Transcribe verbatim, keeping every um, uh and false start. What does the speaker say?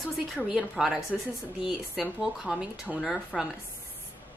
This was a Korean product. So this is the Simple Calming Toner from